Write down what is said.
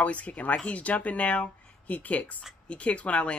Always kicking. Like he's jumping now, he kicks. He kicks when I lay.